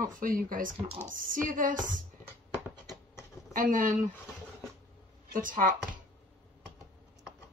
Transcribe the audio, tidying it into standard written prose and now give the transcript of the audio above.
Hopefully you guys can all see this. And then the top.